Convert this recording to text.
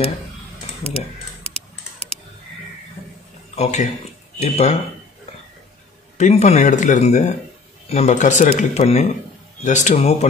Okay, இப்போ பின் பண்ண இடத்துலேருந்து நம்ம கர்சரை கிளிக் பண்ணி ஜஸ்ட்டு மூவ்.